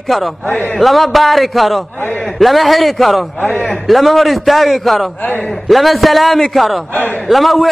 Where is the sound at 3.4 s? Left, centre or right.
Left.